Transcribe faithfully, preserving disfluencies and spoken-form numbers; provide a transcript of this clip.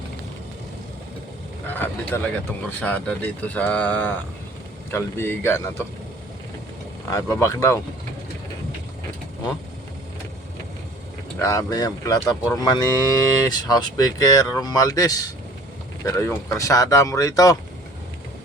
Grabe talaga tong kalsada dito sa Calbiga na to. Ay, babak daw. Oh. Grabe yung plataforma ni House Speaker Romualdez. Pero yung kalsada mo rito,